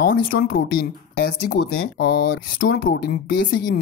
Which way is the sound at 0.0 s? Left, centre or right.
Left.